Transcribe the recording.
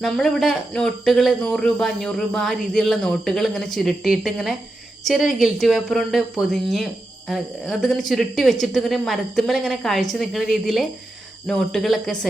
നമ്മളിവിടെ നോട്ടുകൾ 100 രൂപ 500 രൂപ ആ രീതിയിലുള്ള നോട്ടുകൾ ഇങ്ങനെ ചുരുട്ടിയിട്ട് ഇങ്ങനെ ചെറിയൊരു ഗിൽറ്റ് പേപ്പർ കൊണ്ട് പൊതിഞ്ഞ് അതിങ്ങനെ ചുരുട്ടി വെച്ചിട്ട് ഇങ്ങനെ മരത്തുമ്മലിങ്ങനെ കാഴ്ച നിൽക്കുന്ന രീതിയിൽ നോട്ടുകളൊക്കെ.